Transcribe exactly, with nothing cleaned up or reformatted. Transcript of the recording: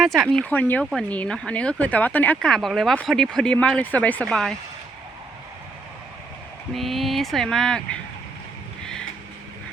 น่าจะมีคนเยอะกว่านี้เนาะ อันนี้ก็คือแต่ว่าตอนนี้อากาศบอกเลยว่าพอดีพอดีมากเลยสบายสบายๆนี่สวยมาก